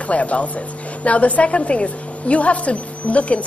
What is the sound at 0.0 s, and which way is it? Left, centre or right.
Speech, left.